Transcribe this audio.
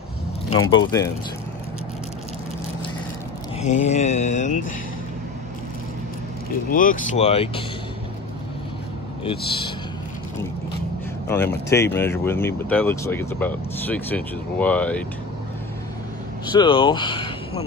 On both ends. And it looks like it's, I don't have my tape measure with me, but that looks like it's about 6 inches wide. So let